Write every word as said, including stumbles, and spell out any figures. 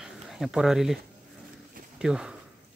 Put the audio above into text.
यहाँ प्रहरीले त्यो।